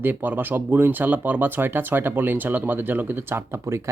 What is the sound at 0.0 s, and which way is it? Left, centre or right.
Speech, right.